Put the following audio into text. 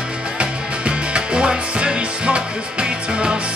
When city smoke has beaten us.